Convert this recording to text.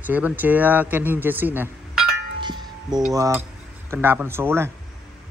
Chế bên chế Keihin chế xịn này. Bộ cần đạp cần số này.